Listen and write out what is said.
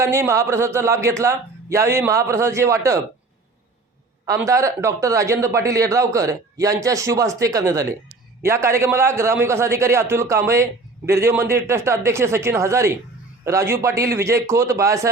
महाप्रसादाचा लाभ घेतला. यावेळी महाप्रसादाचे वाटप आमदार डॉक्टर राजेंद्र पाटील यड्रावकर यांच्या शुभ हस्ते करण्यात आले. या कार्यक्रमाला ग्रामविकास अधिकारी अतुल कांबळे, बिरदेव मंदिर ट्रस्ट अध्यक्ष सचिन हजारे, राजू पाटील, विजय खोत, बाळासाहेब.